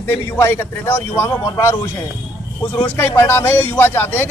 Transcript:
जितने भी युवा एकत्रित है और युवा में बहुत बड़ा रोष है, उस रोष का ही परिणाम है ये युवा चाहते हैं।